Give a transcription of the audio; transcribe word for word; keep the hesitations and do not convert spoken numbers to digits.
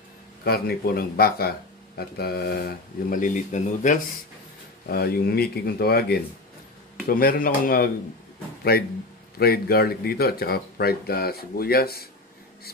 Karne po ng baka at uh, yung maliliit na noodles, uh, yung miki kung tawagin. So meron akong uh, fried, fried garlic dito at saka fried uh, sibuyas.